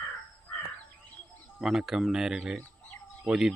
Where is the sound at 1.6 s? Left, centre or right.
Centre.